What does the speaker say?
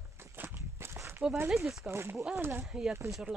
On va aller jusqu'au bout. Ah là, il y a toujours.